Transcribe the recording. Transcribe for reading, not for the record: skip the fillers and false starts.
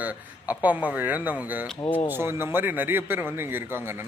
அப்பா அம்மாவை இழந்தவங்க. ஸோ இந்த மாதிரி நிறைய பேர் வந்து இங்கே இருக்காங்க.